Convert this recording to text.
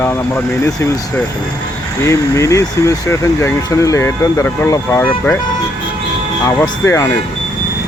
നമ്മുടെ mini civil station. ഈ mini civil station ജംഗ്ഷനിൽ ഏറ്റവും തിരക്കുള്ള ഭാഗത്തെ അവസ്ഥയാണിത്.